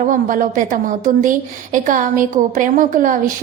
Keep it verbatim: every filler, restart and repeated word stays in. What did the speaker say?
బలోపేతం అవుతుంది. ఇక మీకు ప్రేమికుల విషయం.